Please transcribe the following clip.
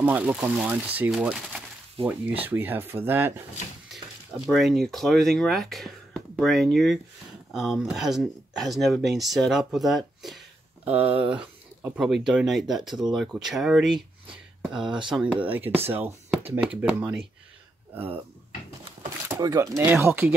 I might look online to see what use we have for that. A brand new clothing rack, brand new, has never been set up with that. I'll probably donate that to the local charity, something that they could sell to make a bit of money. We got an air hockey.